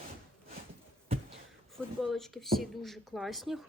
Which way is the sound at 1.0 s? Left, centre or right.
Centre.